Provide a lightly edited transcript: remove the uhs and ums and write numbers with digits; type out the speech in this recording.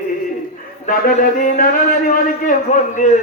দাদা দাদি নানা নানি অনেকে ফোন দিয়ে।